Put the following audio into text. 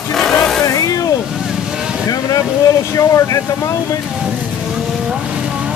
Up the hill. Coming up a little short at the moment.